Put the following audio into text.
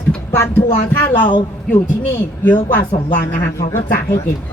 วันทัวร์ถ้าเราอยู่ที่นี่เยอะกว่า2 วันนะคะเขาก็จะให้กิน。